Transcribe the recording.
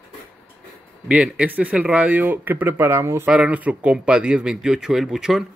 Bien, este es el radio que preparamos para nuestro compa 1028 el buchón.